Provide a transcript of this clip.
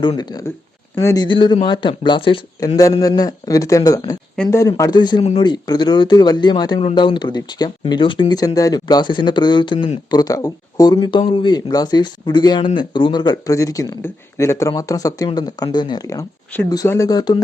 കണ്ടുകൊണ്ടിരുന്നത്. എന്നാൽ ഇതിലൊരു മാറ്റം ബ്ലാസ്റ്റേഴ്സ് എന്തായാലും തന്നെ വരുത്തേണ്ടതാണ്. എന്തായാലും അടുത്ത സീസണിന് മുന്നോടി പ്രതിരോധത്തിൽ വലിയ മാറ്റങ്ങൾ ഉണ്ടാകുമെന്ന് പ്രതീക്ഷിക്കാം. മിലോസ് ഡ്രിങ്കിച്ച് എന്തായാലും ബ്ലാസ്റ്റേഴ്സിന്റെ പ്രതിരോധത്തിൽ നിന്ന് പുറത്താവും. ഹോർമിപാം റൂവയും ബ്ലാസ്റ്റേഴ്സ് വിടുകയാണെന്ന് റൂമറുകൾ പ്രചരിക്കുന്നുണ്ട്. ഇതിൽ എത്രമാത്രം സത്യമുണ്ടെന്ന് കണ്ടു തന്നെ അറിയണം. പക്ഷേ ഡുസാൻ ലഗാത്തോറിന്റെ